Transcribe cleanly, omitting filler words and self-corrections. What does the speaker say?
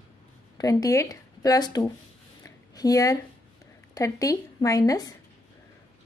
28 plus 2. Here 30 minus.